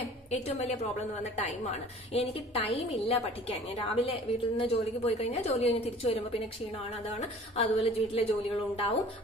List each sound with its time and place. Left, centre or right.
0.3 s a woman's voice: left
7.2 s a woman's voice: left